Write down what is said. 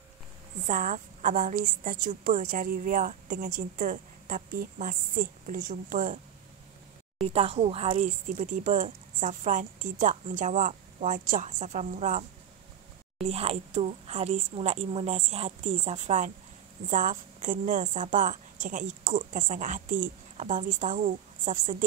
Zaf, Abang Riz dah cuba cari Ria dengan cinta, tapi masih belum jumpa. Beritahu Haris tiba-tiba. Zafran tidak menjawab. Wajah Zafran muram. Melihat itu, Haris mulai menasihati Zafran. Zaf, kena sabar. Jangan ikutkan sangat hati. Abang Riz tahu Zaf sedih.